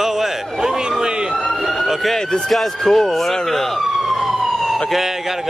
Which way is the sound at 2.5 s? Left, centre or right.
Centre.